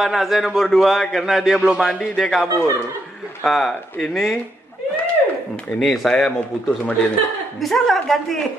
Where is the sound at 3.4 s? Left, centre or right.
Centre.